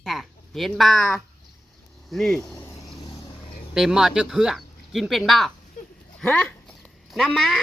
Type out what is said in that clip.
ค่ะ เห็นบ่ นี่ เต็มหม้อจึกเผือก กินเป็นบ่ ฮะ น้ำมา